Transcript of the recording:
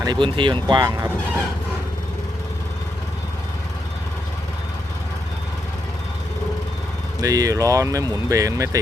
อันนี้พื้นที่มันกว้างครับ ดีร้อนไม่หมุนเบรกไม่ติด